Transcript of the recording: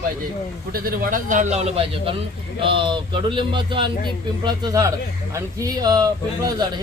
पाहिजे, कुठेतरी वडाचं झाड लावलं पाहिजे, कारण कडुलिंबाचं आणखी पिंपळाचं झाड, आणखी पिंपळाचं झाड.